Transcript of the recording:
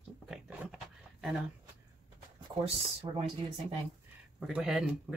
Okay, there we go. And of course, we're going to do the same thing. We're going to go ahead and we're